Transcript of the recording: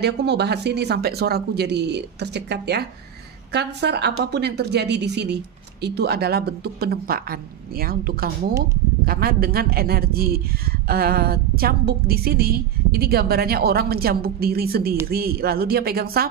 Aku mau bahas ini sampai suaraku jadi tercekat ya. Cancer, apapun yang terjadi di sini itu adalah bentuk penempaan ya untuk kamu, karena dengan energi cambuk di sini, ini gambarannya orang mencambuk diri sendiri, lalu dia pegang.